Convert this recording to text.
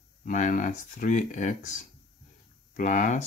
minus 3x plus.